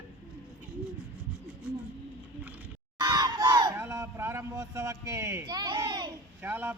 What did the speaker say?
ಶಾಲಾ ಪ್ರಾರಂಭೋತ್ಸವಕ್ಕೆ, ಶಾಲಾ.